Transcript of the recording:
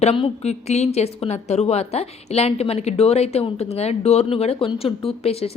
Drum clean చేసుకున్న తరువాత ఇలాంటి మనకి డోర్ అయితే ఉంటుంది కదా, డోర్ను కూడా కొంచెం టూత్ పేస్ట్.